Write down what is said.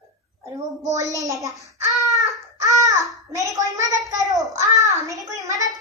और वो बोलने लगा, आ आ मेरे कोई मदद करो, आ मेरे कोई मदद।